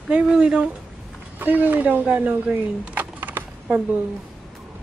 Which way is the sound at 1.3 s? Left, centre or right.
Right.